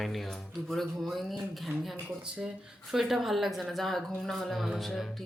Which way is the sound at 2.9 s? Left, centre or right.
Centre.